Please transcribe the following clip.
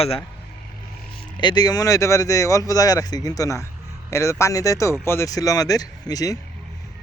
এদিকে মনে হইতে পারে যে অল্প জায়গা রাখছি, কিন্তু না, এটা তো পানি দেয় তো, পজের ছিল আমাদের মেশিন।